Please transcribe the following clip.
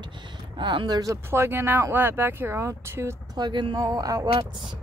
There's a plug-in outlet back here, all two plug-in little outlets.